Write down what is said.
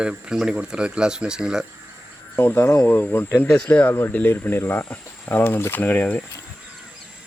Print பண்ணி கொடுத்துறது class ஃபினிஷிங்கில் கொடுத்தாங்கன்னா ஒரு 10 டேஸ்லேயே ஆல்மோஸ்ட் டெலிவரி பண்ணிடலாம். அதெல்லாம் ஒன்றும் பிரச்சனை கிடையாது.